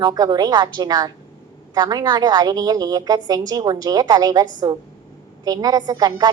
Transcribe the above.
நோக்கவுரை ஆற்றினார். தமிழ்நாடு அறிவியல் இயக்க செஞ்சி ஒன்றிய தலைவர் சு. தென்னரசு.